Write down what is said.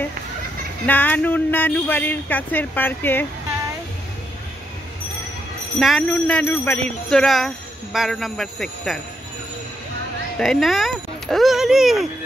নানুর নানু বাড়ির কাছের পার্কে, নানুর নানুর বাড়ির তোরা 12 নম্বর সেক্টর, তাই না? ওরে।